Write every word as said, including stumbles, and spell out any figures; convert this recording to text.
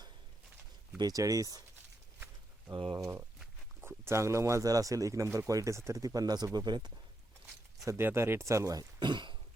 बेचाळीस. चांगलं माल जर असेल, एक नंबर क्वालिटी असेल तर ती पन्नास रुपयेपर्यंत सध्या आता रेट चालू आहे.